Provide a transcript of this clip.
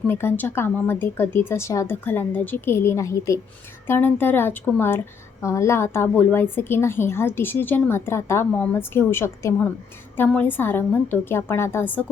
एकमेकांच्या कामामध्ये कधीच अशा दखलंदाजी केली नाही ते. त्यानंतर राजकुमार ला आता बोलवायचं की नाही हा डिसिजन मात्र आता मॉमच घेऊ शकते म्हणून. त्यामुळे सारंग म्हणतो की आपण आता असं.